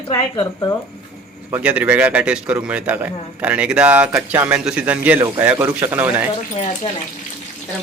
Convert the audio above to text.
Try करतो. बघूया तरी वेगळा काय टेस्ट करूक मिळता काय. कारण एकदा कच्च्या आंब्यांचो सीझन गेलो काय करूक शकणार नाही. करूक मिळायचं नाही. तर.